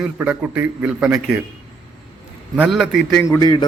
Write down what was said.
പിടക്കുട്ടി വിൽപ്പനയ്ക്ക്. നല്ല തീറ്റയും കൂടി.